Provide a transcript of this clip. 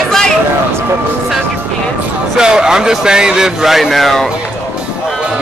Like, so confused. So I'm just saying this right now.